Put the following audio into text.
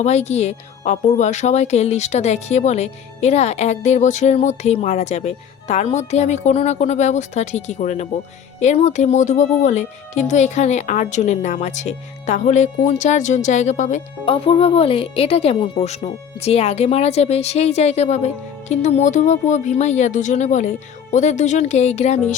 সবাই গিয়ে অপূর্বা সবাইকে লিস্টটা দেখিয়ে বলে, এরা 1-1.5 বছরের মধ্যেই মারা যাবে, তার মধ্যে আমি কোনো না কোনো ব্যবস্থা ঠিকই করে নেব। এর মধ্যে মধুবাবু বলে, কিন্তু এখানে 8 জনের নাম আছে, তাহলে কোন 4 জন জায়গা পাবে? অপূর্বা বলে, এটা কেমন প্রশ্ন, যে আগে মারা যাবে সেই জায়গা পাবে। কিন্তু মধুবাবু ও ভীমাইয়া দুজনে বলে, ওদের দুজনকে এই গ্রামেই।